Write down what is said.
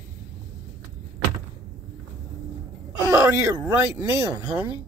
I'm out here right now, homie.